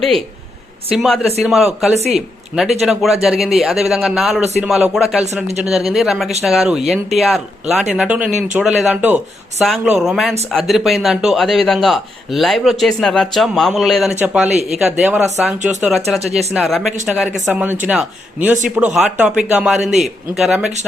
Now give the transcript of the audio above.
సింహాద్రి సినిమాలో కలిసి నటించడం కూడా జరిగింది. అదేవిధంగా నాలుడు సినిమాలో కూడా కలిసి నటించడం జరిగింది రమ్యకృష్ణ గారు. ఎన్టీఆర్ లాంటి నటుని నేను చూడలేదంటూ సాంగ్ లో రొమాన్స్ అదిరిపోయిందంటూ, అదేవిధంగా లైవ్ లో చేసిన రచ్చ మామూలు లేదని చెప్పాలి. ఇక దేవర సాంగ్ చూస్తూ రచ్చ రచ్చ చేసిన రమ్యకృష్ణ గారికి సంబంధించిన న్యూస్ ఇప్పుడు హాట్ టాపిక్ గా మారింది. ఇంకా రమ్యకృష్ణ.